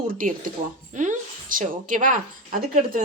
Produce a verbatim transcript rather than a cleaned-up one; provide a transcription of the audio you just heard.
உருட்டி எடுத்துக்குவோம். ம் சரி, ஓகேவா? அதுக்கடுத்து.